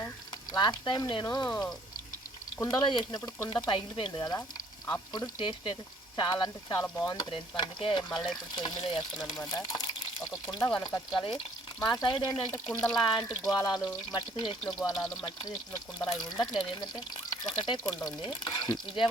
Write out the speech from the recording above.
Last time నేను కుండలో చేసినప్పుడు కుండ పగిలిపోయింది కదా, అప్పుడు టేస్ట్ అయితే చాలా అంటే చాలా బాగుంది ఫ్రెండ్స్. అందుకే మళ్ళీ ఇప్పుడు పొయ్యి మీద చేస్తున్నాను అనమాట. ఒక కుండ కొనకొచ్చుకోవాలి. మా సైడ్ ఏంటంటే కుండ లాంటి గోళాలు, మట్టితో చేసిన గోళాలు, మట్టితో చేసిన కుండలు అవి ఉండట్లేదు. ఏంటంటే ఒకటే కుండ ఉంది. విజయవాడ.